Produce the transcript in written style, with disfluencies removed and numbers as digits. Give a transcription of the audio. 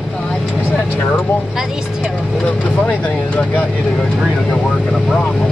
God. Isn't that terrible? That is terrible. The funny thing is I got you to agree to go work in a brothel.